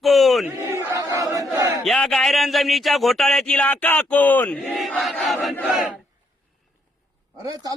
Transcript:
कोण? या गायरान जमिनीच्या घोटाळ्यातील आका कोण? अरे.